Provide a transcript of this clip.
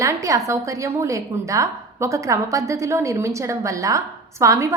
ఎలాంటి అసౌకర్యము లేకుండా ఒక క్రమ పద్ధతిలో నిర్మించడం వల్ల స్వామి.